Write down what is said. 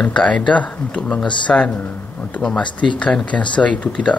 Kaedah untuk mengesan, untuk memastikan kanser itu tidak